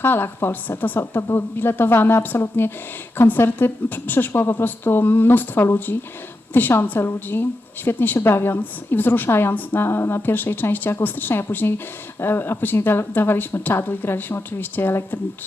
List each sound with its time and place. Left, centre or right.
0.0 s a woman's voice: left